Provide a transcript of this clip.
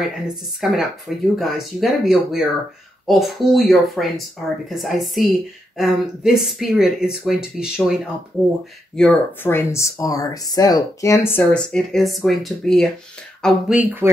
And this is coming up for you guys. You got to be aware of who your friends are, because I see this period is going to be showing up who your friends are. So Cancers, it is going to be a week where